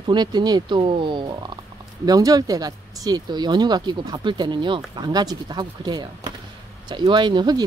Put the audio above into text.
보냈더니 또 명절 때 같이 또 연휴가 끼고 바쁠 때는요 망가지기도 하고 그래요. 자, 요 아이는 흙이.